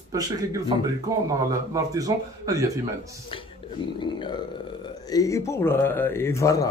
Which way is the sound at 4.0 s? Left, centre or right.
Centre.